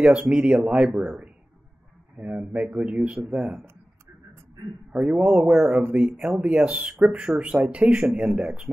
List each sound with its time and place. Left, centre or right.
0.0 s speech: centre
4.9 s speech: centre